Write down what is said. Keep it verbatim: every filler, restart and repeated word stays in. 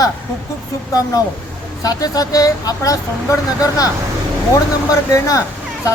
ખૂબ ખૂબ શુભકામનાઓ. સાથે સાથે આપણા સોનગઢ નગરના વોર્ડ નંબર બેના.